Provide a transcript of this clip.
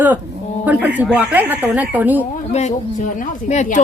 เพิ่นสิบอกเลยว่าตัวนั้นตัวนี้ แม่ ฉุกเฉินเฮาสิ แม่